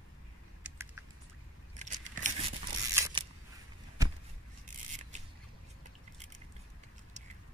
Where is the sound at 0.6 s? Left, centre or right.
Centre.